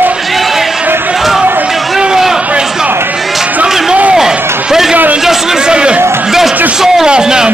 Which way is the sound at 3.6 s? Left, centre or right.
Centre.